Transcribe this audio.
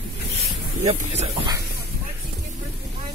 Я полезаю.